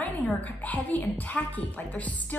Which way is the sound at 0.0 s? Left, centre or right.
Left.